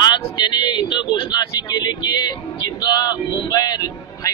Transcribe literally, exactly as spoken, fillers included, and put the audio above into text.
आज त्यांनी इथं घोषणा अशी केली की जिथं मुंबई.